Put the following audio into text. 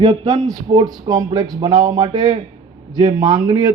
અદ્યતન sports complex બનાવવા માટે જે માંગણી.